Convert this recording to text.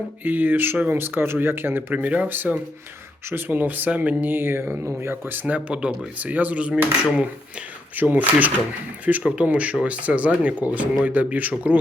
І що я вам скажу, як я не примірявся, щось воно все мені, ну, якось не подобається. Я зрозумів, в чому фішка. Фішка в тому, що ось це заднє колесо, воно йде більш округле.